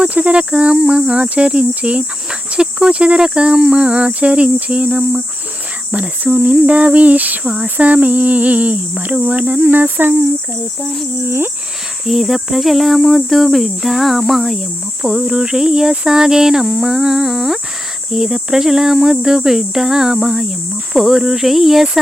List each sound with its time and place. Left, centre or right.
0.0 s cricket: right
7.4 s cricket: right
12.0 s speech: centre